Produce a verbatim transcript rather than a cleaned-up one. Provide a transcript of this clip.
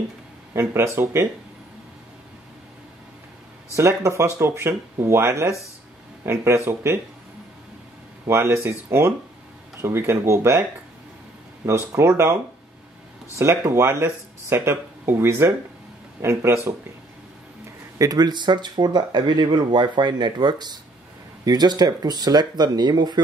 And press OK. Select the first option, wireless, and press OK. Wireless is on, so we can go back. Now scroll down, select wireless setup wizard and press OK. It will search for the available Wi-Fi networks. You just have to select the name of your